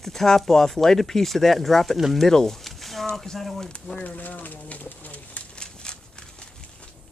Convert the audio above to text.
The top off, light a piece of that and drop it in the middle. No, because I don't want it flaring out all over the place.